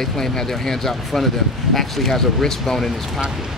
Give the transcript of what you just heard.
They claim had their hands out in front of them, actually has a wrist bone in his pocket.